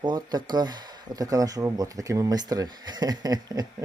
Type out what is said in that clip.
От така наша робота, такі ми майстри.